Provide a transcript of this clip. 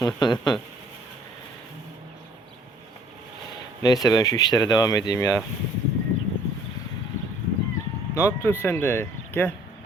Neyse ben şu işlere devam edeyim ya. Ne yaptın sen de? Gel.